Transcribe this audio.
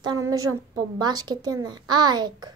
Αυτά νομίζω από μπάσκετ είναι. ΑΕΚ.